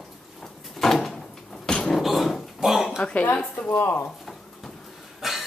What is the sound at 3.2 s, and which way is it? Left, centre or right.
Speech, left.